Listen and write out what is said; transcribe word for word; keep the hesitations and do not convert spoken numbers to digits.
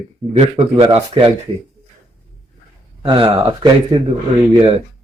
বৃহস্পতিবার আজকে আইছি। হ্যাঁ, আজকে আইছি ওই।